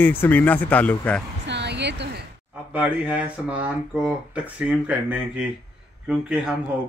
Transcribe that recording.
समीना से ताल्लुक है। हाँ ये तो है। अब बारी है सामान को तकसीम करने की, क्योंकि हम हो।